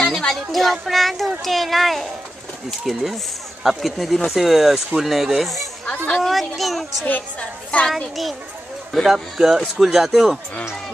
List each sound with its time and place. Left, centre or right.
0.0 s a sound: centre
0.5 s a man's voice: centre
7.1 s a woman's voice: left
7.9 s a man's voice: centre